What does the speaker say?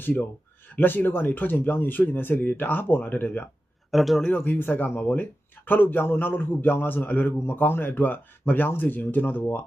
ရှိတော့ဘူး။လက်ရှိအလုပ်ကနေထွက်ချင်ပြောင်းချင်ရွှေ့ချင်တဲ့စိတ်လေးတွေတအားပေါ်လာတတ်တယ်ဗျ။အဲ့တော့တော်တော်လေးတော့ဂရုစိုက်ကမှာပေါ့လေ။ထွက်လို့ပြောင်းလို့နောက်လို့တစ်ခုပြောင်းလားဆိုရင်အလွယ်တကူမကောင်းတဲ့အတွက်မပြောင်းစေချင်ဘူးကျွန်တော်သဘောက။